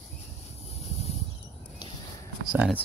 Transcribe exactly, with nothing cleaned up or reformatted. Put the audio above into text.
So it's